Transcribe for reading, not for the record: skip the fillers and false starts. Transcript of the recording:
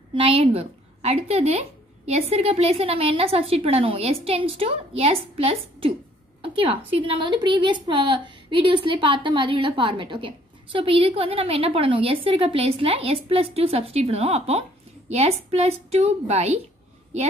9 வரும். அடுத்தது எஸ் இருக்க பிளேஸில் நம்ம என்ன சப்ஸ்டியூட் பண்ணணும்? S tends to s plus 2. ஓகேவா? ஸோ இது நம்ம வந்து ப்ரீவியஸ் வீடியோஸ்லேயே பார்த்த மாதிரி உள்ள format. Okay, so இப்போ இதுக்கு வந்து நம்ம என்ன பண்ணணும்? எஸ் இருக்க பிளேஸில் S plus 2 substitute பண்ணணும். அப்போ s plus 2 by